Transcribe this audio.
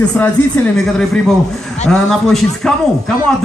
С родителями, который прибыл на площадь. Кому? Кому отдать?